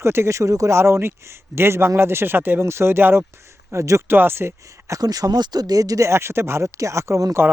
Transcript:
থেকে শুরু করে আরও অনেক দেশ বাংলাদেশের সাথে এবং সৌদি আরব যুক্ত আছে। এখন সমস্ত দেশ যদি একসাথে ভারতকে আক্রমণ করা।